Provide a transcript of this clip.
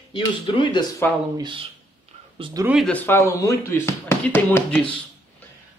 E os druidas falam isso. Os druidas falam muito isso. Aqui tem muito disso.